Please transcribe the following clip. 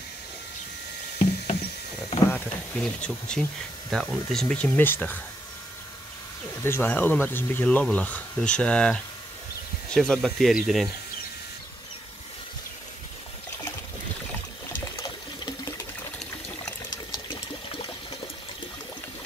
Het water, ik weet niet of je het zo kunt zien. Daaronder, het is een beetje mistig. Het is wel helder, maar het is een beetje lobbelig. Dus er zit wat bacteriën erin.